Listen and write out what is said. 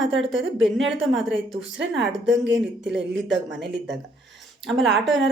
ಮಾತಾಡ್ತಾಯಿದ್ದೆ, ಬೆನ್ನೆಳೆತ ಮಾತ್ರ ಇತ್ತು, ಉಸಿರೇನು ಆಡ್ದಂಗೆ ಏನು ಇತ್ತಿಲ್ಲ ಇಲ್ಲಿದ್ದಾಗ, ಮನೇಲಿದ್ದಾಗ. ಆಮೇಲೆ ಆಟೋ ಏನಾರು.